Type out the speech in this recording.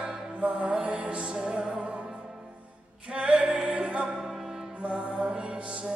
Myself, can't help myself.